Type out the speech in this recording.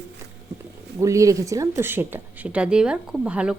গুলিয়ে রেখেছিলাম, তো সেটা দিয়ে এবার খুব ভালো।